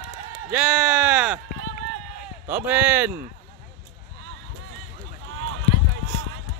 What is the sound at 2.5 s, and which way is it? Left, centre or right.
Speech, centre.